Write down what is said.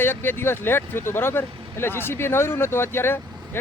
એક બે દિવસ લેટ થયું હતું, બરોબર? એટલે જેસીબી નવરું નતું અત્યારે.